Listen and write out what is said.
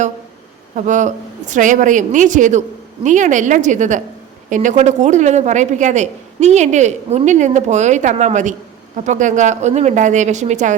അപ്പോൾ ശ്രേയ പറയും, നീ ചെയ്തു, നീയാണ് എല്ലാം ചെയ്തത്. എന്നെക്കൊണ്ട് കൂടുതലൊന്നും പറയിപ്പിക്കാതെ നീ എന്റെ മുന്നിൽ നിന്ന് പോയി തന്നാൽ മതി. അപ്പോൾ ഗംഗ ഒന്നും മിണ്ടാതെ വിഷമിച്ച.